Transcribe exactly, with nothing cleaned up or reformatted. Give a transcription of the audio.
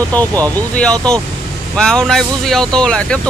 Ô tô của Vũ Duy Auto. Và hôm nay Vũ Duy Auto lại tiếp tục.